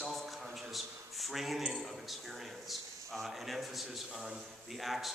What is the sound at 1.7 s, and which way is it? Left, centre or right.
A man's voice, centre.